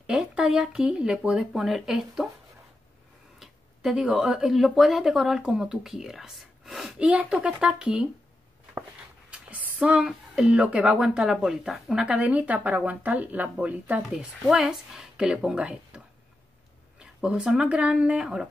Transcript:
Esta de aquí le puedes poner esto. Te digo, lo puedes decorar como tú quieras. Y esto que está aquí son lo que va a aguantar las bolitas. Una cadenita para aguantar las bolitas después que le pongas esto. Puedes usar más grande o la